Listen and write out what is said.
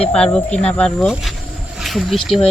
পারবো কি না পারবো, খুব বৃষ্টি হয়ে।